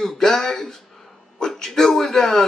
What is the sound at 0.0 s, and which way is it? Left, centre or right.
Speech, centre.